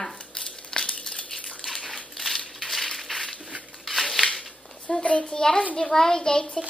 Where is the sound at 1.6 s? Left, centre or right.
Centre.